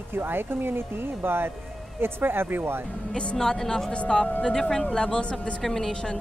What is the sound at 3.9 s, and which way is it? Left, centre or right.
Speech, left.